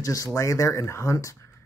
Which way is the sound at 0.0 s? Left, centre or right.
Left.